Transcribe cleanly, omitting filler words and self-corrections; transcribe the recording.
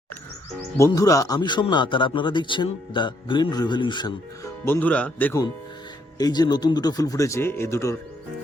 বন্ধুরা, আমি সোমনাথ আর আপনারা দেখছেন the green revolution. বন্ধুরা দেখুন, এই যে নতুন দুটো ফুল ফুটেছে, এই দুটোর।